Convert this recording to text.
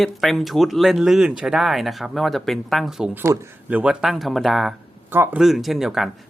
เต็มชุดเล่นลื่นใช้ได้นะครับ ไม่ว่าจะเป็นตั้งสูงสุด หรือว่าตั้งธรรมดาก็ลื่นเช่นเดียวกัน